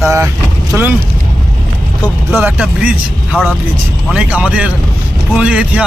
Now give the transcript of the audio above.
চলুন, খুব দুর্লভ একটা ব্রিজ, হাওড়া ব্রিজ। অনেক আমাদের পুরনো যে ইতিহাস।